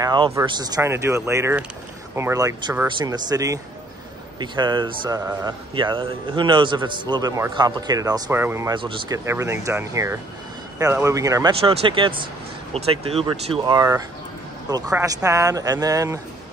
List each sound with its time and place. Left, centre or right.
0.0 s speech: centre